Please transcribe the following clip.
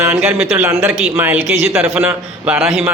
నాన్నగారి మిత్రులందరికీ మా ఎల్కేజీ తరఫున వారాహి.